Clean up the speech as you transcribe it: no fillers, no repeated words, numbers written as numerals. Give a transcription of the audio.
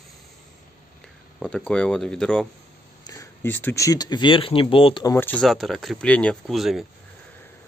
Вот такое вот ведро. И стучит верхний болт амортизатора, крепление в кузове.